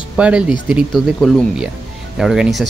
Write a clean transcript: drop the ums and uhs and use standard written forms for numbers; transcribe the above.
Para el Distrito de Columbia. La organización.